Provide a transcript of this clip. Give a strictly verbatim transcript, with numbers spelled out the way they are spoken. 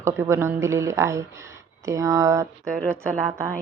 Coffee बनवून दिलेली आहे. ते तर चला आता.